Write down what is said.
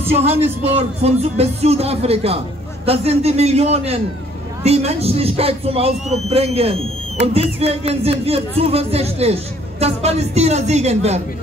Johannesburg bis Südafrika. Das sind die Millionen, die Menschlichkeit zum Ausdruck bringen. Und deswegen sind wir zuversichtlich, dass Palästina siegen wird.